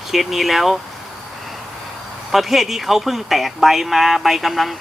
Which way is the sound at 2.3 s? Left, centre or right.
Centre.